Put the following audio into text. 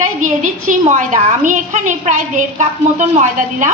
দিয়ে দিচ্ছি ময়দা। আমি এখানে প্রায় 1.5 কাপ মতন ময়দা দিলাম।